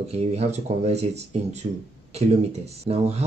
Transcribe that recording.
Okay, we have to convert it into kilometers. Now, how